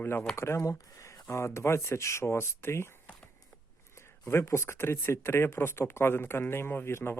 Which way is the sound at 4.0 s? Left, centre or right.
Left.